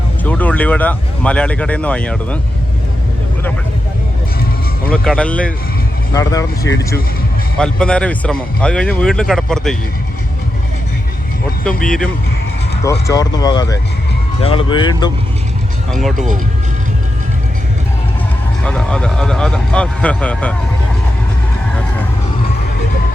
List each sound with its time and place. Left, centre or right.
0.3 s speech: centre
4.9 s speech: centre
11.7 s speech: left
12.8 s speech: centre
15.9 s speech: centre
18.6 s speech: centre